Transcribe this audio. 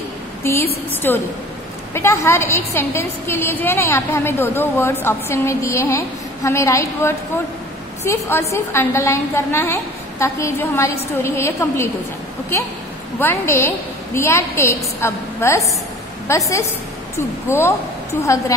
This story. बेटा, हर एक sentence के लिए जो है ना, यहाँ पे हमें दो दो वर्ड्स ऑप्शन में दिए हैं। हमें राइट वर्ड को सिर्फ और सिर्फ अंडरलाइन करना है ताकि जो हमारी स्टोरी है ये कंप्लीट हो जाए। Okay, one day Riya takes a buses to go to her.